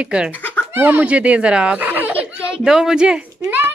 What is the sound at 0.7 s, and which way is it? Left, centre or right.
Speech, right.